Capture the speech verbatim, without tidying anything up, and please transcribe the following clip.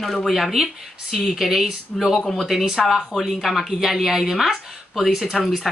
No lo voy a abrir. Si queréis, luego como tenéis abajo link a Maquillalia y demás, podéis echar un vistazo.